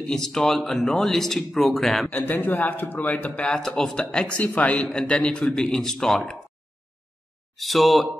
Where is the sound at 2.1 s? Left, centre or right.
Left.